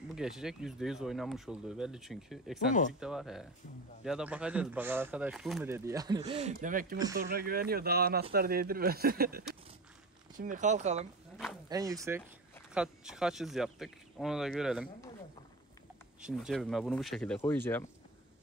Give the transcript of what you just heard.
Bu geçecek, %100 oynanmış olduğu belli çünkü. Eksantrik de var he. Ya da bakacağız, bak arkadaş bu mu dedi yani. Demek ki motoruna güveniyor, daha anahtar değdirmez. Şimdi kalkalım. En yüksek kaç hız yaptık onu da görelim. Şimdi cebime bunu bu şekilde koyacağım.